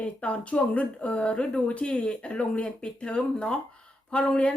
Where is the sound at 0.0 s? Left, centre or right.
Left.